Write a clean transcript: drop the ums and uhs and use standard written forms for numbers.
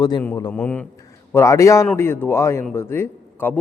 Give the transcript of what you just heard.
மூலமும் ஒரு அடியானுடைய துஆ என்பது.